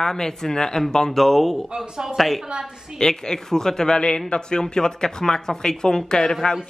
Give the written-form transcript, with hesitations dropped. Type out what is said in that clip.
Met een bandeau. Oh, ik zal het even laten zien. Ik voeg het er wel in, dat filmpje wat ik heb gemaakt van Freek Vonk, de vrouwtje.